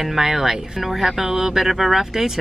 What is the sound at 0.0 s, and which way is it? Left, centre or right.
Speech, centre.